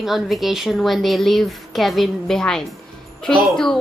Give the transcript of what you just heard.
On vacation when they leave Kevin behind? 3, 2,